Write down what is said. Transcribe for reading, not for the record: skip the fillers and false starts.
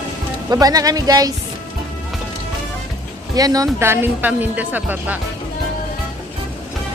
Baba na kami, guys. Yan o, daming paninda sa baba.